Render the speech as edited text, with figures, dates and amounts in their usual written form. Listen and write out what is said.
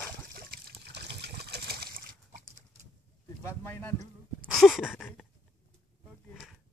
Dibuat mainan dulu. Oke.